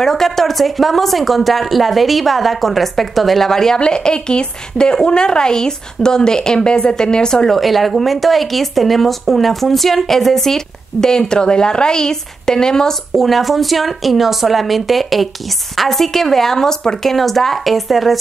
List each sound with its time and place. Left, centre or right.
0.0 s speech: centre
3.8 s speech: left
7.4 s speech: centre
13.1 s a woman's voice: centre
17.1 s speech: centre